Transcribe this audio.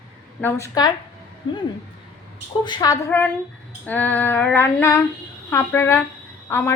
নমস্কার। খুব সাধারণ রান্না আপনারা আমার।